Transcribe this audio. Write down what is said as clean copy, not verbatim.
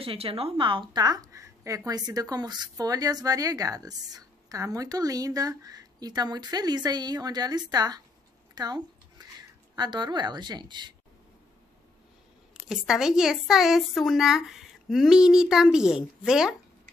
Gente, é normal, tá? É conhecida como folhas variegadas. Tá muito linda e tá muito feliz aí onde ela está. Então, adoro ela, gente. Esta belleza es una mini también, vean.